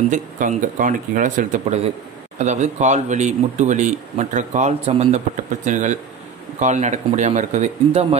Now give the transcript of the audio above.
வந்து காணிக்கைகளாக செலுத்தப்படுது. அதாவது கால் வலி, முட்டு வலி, மற்ற கால் சம்பந்தப்பட்ட பிரச்சனைகள், கால் நடக்க முடியாமல் இருக்குது, இந்த மாதிரி.